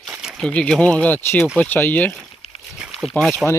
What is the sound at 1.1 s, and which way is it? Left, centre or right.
Speech, left.